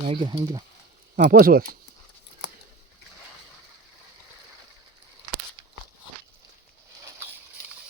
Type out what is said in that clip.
வாங்கிக்கலாம் வாங்கிக்கலாம். ஆ, போ சுபாஷ்.